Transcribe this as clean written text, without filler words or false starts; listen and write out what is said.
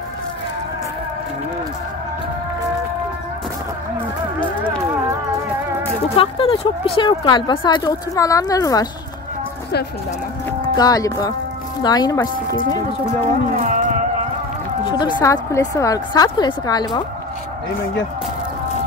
Bu parkta da çok bir şey yok galiba. Sadece oturma alanları var. Bu tarafında ama. Galiba. Daha yeni başladık gezmeye de çok bilmiyorum. Şurada bir saat kulesi var. Saat kulesi galiba. Eymen gel.